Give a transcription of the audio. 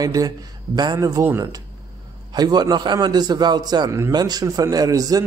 bennen wonen. Hee woat noch emma en dise Welt sennen, Menschen von äare Sind